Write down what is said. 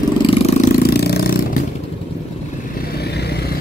(no speech)